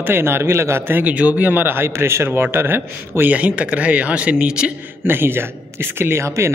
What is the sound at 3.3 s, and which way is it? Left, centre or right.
Speech, centre.